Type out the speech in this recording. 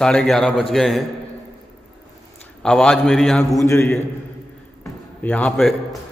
11:30 बज गए हैं। आवाज़ मेरी यहाँ गूंज रही है। यहाँ पे।